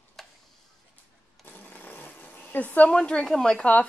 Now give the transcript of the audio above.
Is someone drinking my coffee?